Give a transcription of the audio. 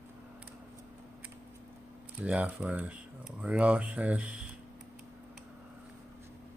Διάφορες γλώσσες.